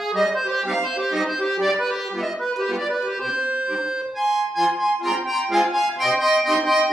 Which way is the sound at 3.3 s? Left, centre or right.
Right.